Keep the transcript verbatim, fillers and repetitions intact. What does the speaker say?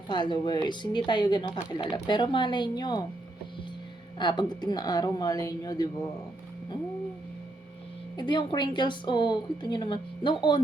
Followers. Hindi tayo ganun kakilala. Pero malay nyo. Ah, pagdating ng araw, malay nyo, di ba? Mm. Ito yung crinkles, oh. Kita nyo naman. Nung una,